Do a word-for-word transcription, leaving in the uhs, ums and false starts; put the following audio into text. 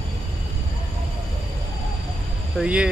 तो ये।